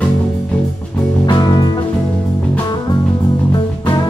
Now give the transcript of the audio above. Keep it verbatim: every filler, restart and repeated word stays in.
(no speech)